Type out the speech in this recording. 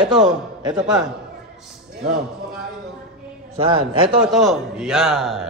Ito pa. No. Saan? Ito. Yan.